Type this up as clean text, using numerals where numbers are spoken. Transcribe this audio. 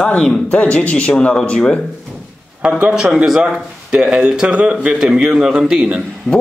Zanim te dzieci się narodziły, hat Gott schon gesagt, der Ältere wird dem Jüngeren dienen.